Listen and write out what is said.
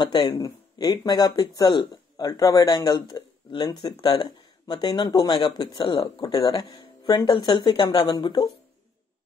ಮತ್ತು 8 mega pixel ultra wide angle lens ಸಿಗ್ತಾ ಇದೆ. ಮತ್ತು ಇನ್ನೊಂದು 2 ಮೆಗಾ ಪಿಕ್ಸೆಲ್ ಕೊಟ್ಟಿದ್ದಾರೆ. ಫ್ರಂಟಲ್ಲಿ ಸೆಲ್ಫಿ ಕ್ಯಾಮ್ರಾ ಬಂದ್ಬಿಟ್ಟು.